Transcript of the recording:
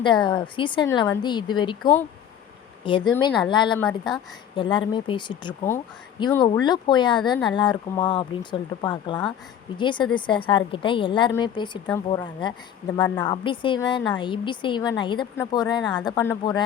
இந்த சீசனில் வந்து இது வரைக்கும் எதுவுமே நல்லா இல்லை மாதிரி தான் எல்லாருமே பேசிகிட்ருக்கோம். இவங்க உள்ளே போயாத நல்லா இருக்குமா அப்படின்னு சொல்லிட்டு பார்க்கலாம். விஜய் சேதுபதி சார்கிட்ட எல்லாருமே பேசிட்டு தான் போகிறாங்க. இந்த மாதிரி நான் அப்படி செய்வேன், நான் இப்படி செய்வேன், நான் இதை பண்ண போகிறேன், நான் அதை பண்ண போகிறேன்.